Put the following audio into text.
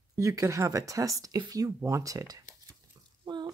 You could have a test if you wanted. Well,